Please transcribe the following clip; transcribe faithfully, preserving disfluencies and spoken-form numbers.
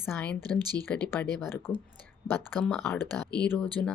సాయంత్రం చీకటి పడే వరకు బతుకమ్మ ఆడుతారు. ఈ రోజున.